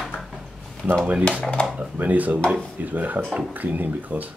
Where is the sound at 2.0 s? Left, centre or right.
Right.